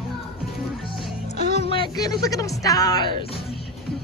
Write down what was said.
Oh my goodness, look at them stars.